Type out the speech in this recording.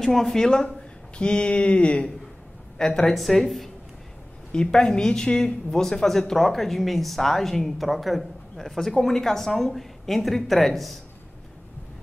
Uma fila que é thread safe e permite você fazer troca de mensagem, fazer comunicação entre threads.